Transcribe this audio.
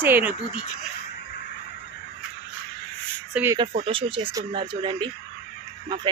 చేయను దూది. సో వీళ్ళు ఇక్కడ ఫోటో షూట్ చేసుకుంటున్నారు చూడండి మా ఫ్రెండ్.